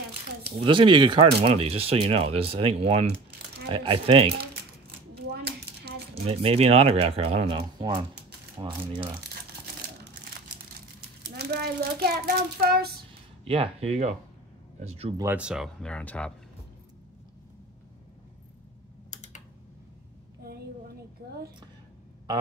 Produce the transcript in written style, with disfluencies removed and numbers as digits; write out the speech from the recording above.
Well, there's going to be a good card in one of these, just so you know. There's, I think, one, I think. One has maybe an autograph card. I don't know. Hold on. Hold on. I'm gonna. Remember I look at them first? Yeah, here you go. That's Drew Bledsoe there on top. Are you any good?